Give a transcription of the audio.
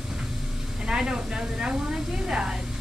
And I don't know that I want to do that.